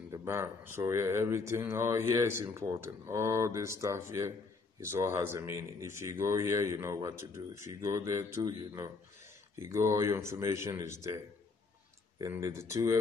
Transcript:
The bank. So yeah, everything all here is important. All this stuff here is all has a meaning. If you go here, you know what to do. If you go there too, you know. If you go, all your information is there. And the two.